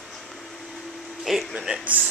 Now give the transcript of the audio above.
8 minutes.